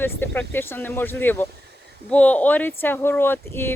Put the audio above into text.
Вивезти практично неможливо, бо ориться город і.